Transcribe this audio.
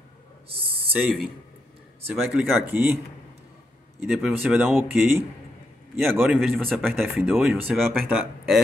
Save. Você vai clicar aqui e depois você vai dar um OK. E agora, em vez de você apertar F2, você vai apertar